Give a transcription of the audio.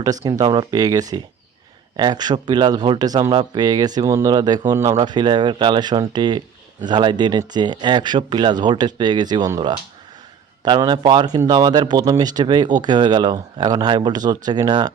Voltage কিন্তু আমরা পেয়ে গেছি, 100 প্লাস ভোল্টেজ আমরা পেয়ে গেছি বন্ধুরা। দেখুন আমরা ফিলাইপের কালেকশনটি ঝালাই দিয়ে নিচ্ছি, 100 প্লাস ভোল্টেজ পেয়ে গেছি বন্ধুরা। তার মানে পাওয়ার কিন্তু আমাদের প্রথম স্টেপেই ওকে হয়ে গেল। এখন হাই ভোল্টেজ হচ্ছে কিনা।